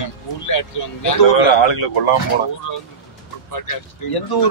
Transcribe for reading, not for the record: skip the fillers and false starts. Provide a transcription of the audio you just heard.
ஊர்ல அடிச்சு வந்தேன். ஆளுங்களை கொல்லாம போனான். ஊர்ல வந்து எந்த ஊர்?